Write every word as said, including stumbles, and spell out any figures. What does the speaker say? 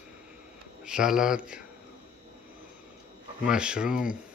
Salad, mushroom.